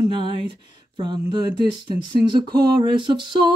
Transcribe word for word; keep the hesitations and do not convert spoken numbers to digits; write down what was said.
Night. From the distance sings a chorus of song.